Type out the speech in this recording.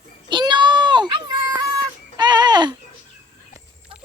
Ino! Ah!